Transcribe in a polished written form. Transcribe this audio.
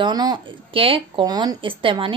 दोनों के कौन इस्तेमाल।